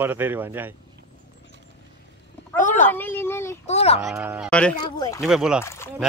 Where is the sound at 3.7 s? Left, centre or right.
Left.